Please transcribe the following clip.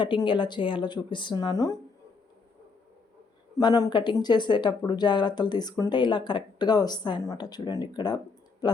Cutting ఎలా చేయాలో చూపిస్తున్నాను. మనం కటింగ్ చేసేటప్పుడు జాగ్రత్తలు తీసుకుంటే ఇలా కరెక్ట్గా వస్తాయన్నమాట. చూడండి, ఇక్కడ.